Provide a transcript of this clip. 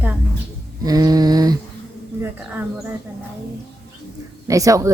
กัน อืม เรือก็อ่านบ่ได้ปานใด ในช่อง